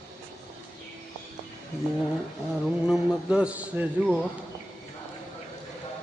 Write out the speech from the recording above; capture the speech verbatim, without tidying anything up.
ને આ room number દસ છે, જુઓ.